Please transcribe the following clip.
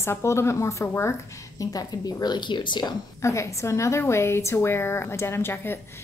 Up a little bit more for work. I think that could be really cute too. Okay, so another way to wear a denim jacket